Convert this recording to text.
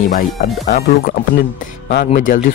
भाई। अब आप लोग अपने दिमाग में जल्दी।